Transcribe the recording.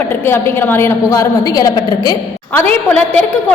அப்படிங்கிற மாதிரியான புகாரும் வந்து எழப்பட்டிருக்கு. அதே போல தெற்கு